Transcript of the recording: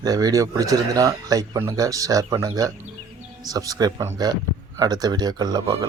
இந்த video பிடிச்சிருந்துன்னா like பண்ணுங்கள், share பண்ணுங்கள், சப்ஸ்கிரைப் பண்ணுங்கள். அடுத்த வீடியோக்களில் பார்க்கலாம்.